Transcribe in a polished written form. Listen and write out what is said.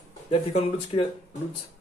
या ठिकाणी लूज.